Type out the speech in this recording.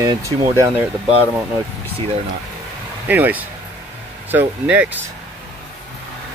And two more down there at the bottom. I don't know if you can see that or not. Anyways, so next,